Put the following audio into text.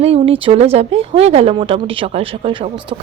উনি চলে যাবে। হয়ে গেল মোটামুটি সকাল সকাল সমস্ত।